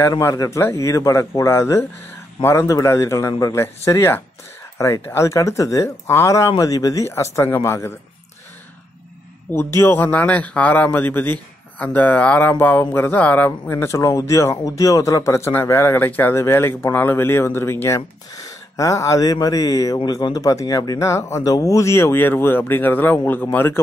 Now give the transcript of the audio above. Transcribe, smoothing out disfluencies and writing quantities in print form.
Share மார்க்கெட்டில் ஈடுபடக்கூடாது, மறந்து விடாதீர்கள் நண்பர்களே. சரியா? ரைட். அதுக்கு அடுத்தது ஆறாம் அதிபதி அஸ்தங்கமாகுது. உத்தியோகம் தானே ஆறாம் அதிபதி. அந்த ஆறாம் பாவம்ங்கிறது ஆறாம் என்ன சொல்லுவோம், உத்தியோகம். உத்தியோகத்தில் பிரச்சனை, வேலை கிடைக்காது, வேலைக்கு போனாலும் வெளியே வந்துடுவீங்க. அதே மாதிரி உங்களுக்கு வந்து பார்த்தீங்க அப்படின்னா அந்த ஊதிய உயர்வு அப்படிங்கிறதுல உங்களுக்கு மறுக்க.